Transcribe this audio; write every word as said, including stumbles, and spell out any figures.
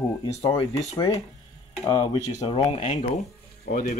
Who install it this way, uh, which is the wrong angle, or they